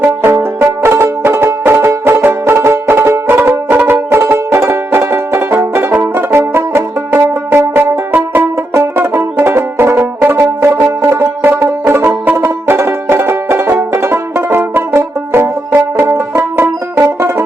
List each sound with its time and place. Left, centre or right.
0.0 s music: right
3.2 s music: right
11.5 s music: right